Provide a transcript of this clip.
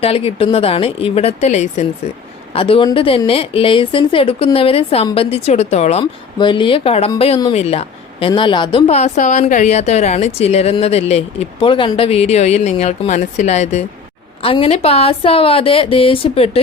കിട്ടുന്നതാണ് ഇവിടത്തെ ലൈസൻസ്. അതുകൊണ്ട് തന്നെ ലൈസൻസ് എടുക്കുന്നവരെ സംബന്ധിച്ചിടത്തോളം വലിയ കടമ്പയൊന്നുമില്ല. എന്നാൽ അതും പാസ്സാവാൻ കഴിയാത്തവരാണ് ചിലരെന്നതല്ലേ ഇപ്പോൾ കണ്ട വീഡിയോയിൽ നിങ്ങൾക്ക് മനസ്സിലായത്. അങ്ങനെ പാസ്സാവാതെ ദേഷ്യപ്പെട്ട്.